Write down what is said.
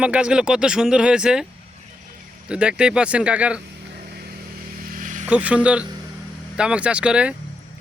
তামাক গাছগুলো কত সুন্দর হয়েছে, তো দেখতেই পাচ্ছেন কাকার খুব সুন্দর তামাক চাষ করে।